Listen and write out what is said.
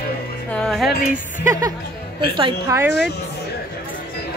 Heavy. It's like pirates.